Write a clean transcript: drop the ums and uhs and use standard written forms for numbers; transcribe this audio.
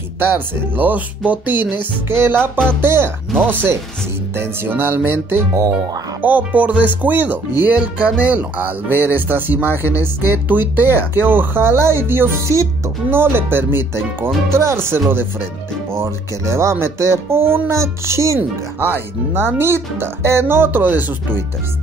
Quitarse los botines que la patea, no sé si intencionalmente o por descuido. Y el Canelo, al ver estas imágenes, que tuitea que ojalá y Diosito no le permita encontrárselo de frente, porque le va a meter una chinga. Ay, nanita. En otro de sus twitters